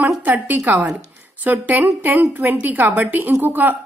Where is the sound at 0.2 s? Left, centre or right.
Right.